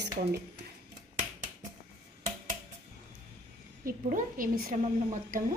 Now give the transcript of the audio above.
వేసుకోండి. ఇప్పుడు ఈ మిశ్రమంలో మొత్తము.